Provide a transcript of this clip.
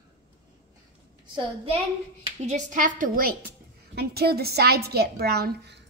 So then you just have to wait until the sides get brown.